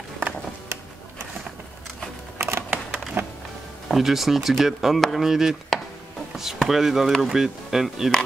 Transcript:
You just need to get underneath it, spread it a little bit, and it will